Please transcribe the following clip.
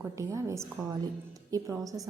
ఒక్కొక్కటిగా వేసుకోవాలి. ఈ ప్రాసెస్.